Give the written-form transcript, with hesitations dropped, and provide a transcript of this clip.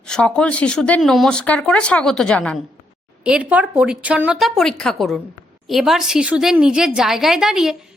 সকল শিশুদের নমস্কার করে স্বাগত জানান। এরপর পরিচ্ছন্নতা পরীক্ষা করুন। এবার শিশুদের নিজের জায়গায় দাঁড়িয়ে।